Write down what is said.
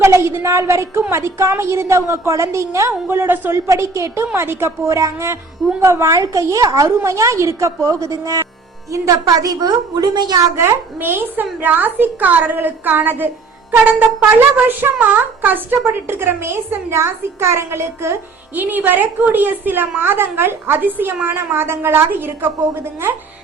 உங்களை இது நாள் வரைக்கும் மதிக்காம இருந்த உங்க குழந்தைங்க உங்களோட சொல்படி கேட்டு மதிக்க போறாங்க. உங்க வாழ்க்கையே அருமையா இருக்க போகுதுங்க. இந்த பதிவு முழுமையாக மேசம் ராசிக்காரர்களுக்கானது. கடந்த பல வருஷமா கஷ்டப்பட்டுட்டு இருக்கிற மேசம் ராசிக்காரங்களுக்கு இனி வரக்கூடிய சில மாதங்கள் அதிசயமான மாதங்களாக இருக்க போகுதுங்க.